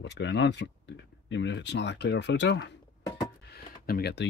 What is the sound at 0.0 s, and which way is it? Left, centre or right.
Speech, left.